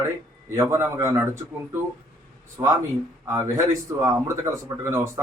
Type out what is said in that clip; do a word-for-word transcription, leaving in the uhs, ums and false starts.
యవ్వనముగా నడుచుకుంటూ స్వామి ఆ విహరిస్తూ ఆ అమృత కలస పట్టుకుని వస్తా.